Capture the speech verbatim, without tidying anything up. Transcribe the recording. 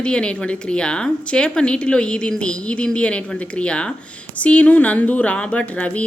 అనేటువంటి క్రియ. చేప నీటిలో ఈదింది, ఈదింది అనేటువంటి క్రియ. సీను, నందు, రాబర్ట్, రవి.